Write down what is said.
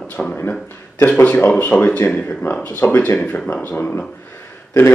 छन् होइन। त्यसपछि अरू सबै चेन इफेक्टमा आउँछ, सबै चेन इफेक्टमा आउँछ भनौँ न। त्यसले।